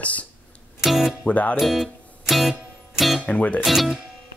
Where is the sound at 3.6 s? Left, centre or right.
Centre.